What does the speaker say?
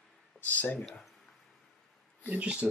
Singer. Interesting.